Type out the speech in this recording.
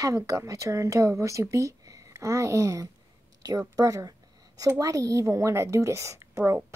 Haven't got my turn to roast you, B. I am your brother. So why do you even want to do this, bro?